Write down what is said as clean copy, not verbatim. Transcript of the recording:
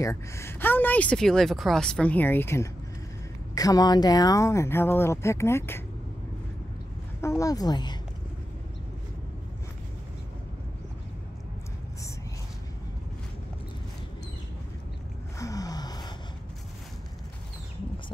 Here. How nice if you live across from here. You can come on down and have a little picnic. Oh, lovely. Let's see. Looks